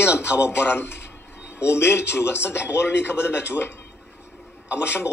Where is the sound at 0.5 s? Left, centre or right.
Left.